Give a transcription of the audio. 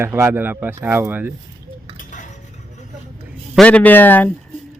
વાદળા પાસે આવવા છે. બેન.